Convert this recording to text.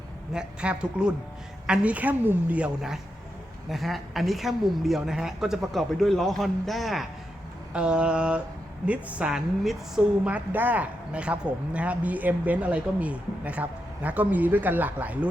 เนี่ยแทบทุกรุ่น อันนี้แค่มุมเดียวนะ นะฮะ อันนี้แค่มุมเดียวนะฮะ ก็จะประกอบไปด้วยล้อ Honda นิสสันมิตซูมาสด้านะครับผมนะฮะ BM Benz อะไรก็มีนะครับนะก็มีด้วยกันหลากหลายรุ่น